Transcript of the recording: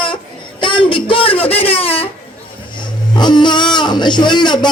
কামটি করবো কেডা? আম্মা, আমার শরীরটা।